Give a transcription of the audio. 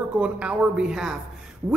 On our behalf.